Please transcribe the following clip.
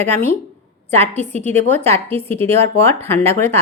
আমি 4টি সিটি দেবো। 4টি সিটি দেওয়ার পর ঠান্ডা করে।